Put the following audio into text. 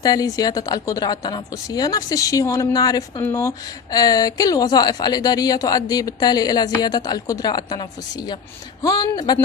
بالتالي زيادة القدرة التنافسية. نفس الشيء هون بنعرف أنه كل وظائف الإدارية تؤدي بالتالي إلى زيادة القدرة التنافسية. هون بدنا.